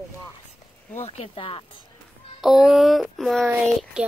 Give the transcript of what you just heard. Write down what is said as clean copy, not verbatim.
Wasp. Look at that. Oh my god.